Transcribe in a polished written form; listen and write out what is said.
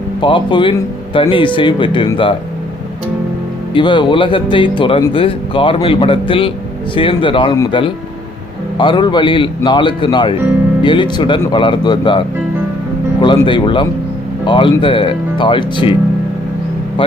பாப்புவின் தனி இசைவு பெற்றிருந்தார். இவர் உலகத்தை துறந்து கார்மேல் மடத்தில் சேர்ந்த நாள் முதல் அருள் வழியில் நாளுக்கு நாள் எழுச்சியுடன் வளர்ந்து வந்தார். குழந்தை உள்ளம், ஆழ்ந்த தாழ்ச்சி.